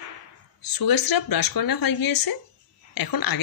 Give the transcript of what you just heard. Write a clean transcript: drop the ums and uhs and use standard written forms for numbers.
Sugar syrup brush করে নেওয়া হয়ে গিয়েছে। এখন আগে।